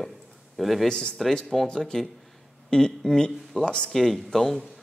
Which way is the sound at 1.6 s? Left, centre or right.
Centre.